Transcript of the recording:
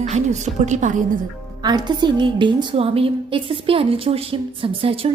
ആ ന്യൂസ് റിപ്പോർട്ടിൽ പറയുന്നത്. അടുത്ത സീനിൽ ഡീൻ സ്വാമിയും SSP Anil ജോഷിയും സംസാരിച്ചുകൊണ്ട്.